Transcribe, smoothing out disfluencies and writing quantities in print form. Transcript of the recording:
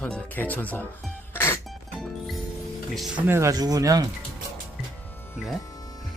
천사, 개천사. 이 순해가지고 그냥, 네?